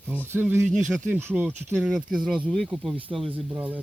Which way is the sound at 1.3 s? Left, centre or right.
Right.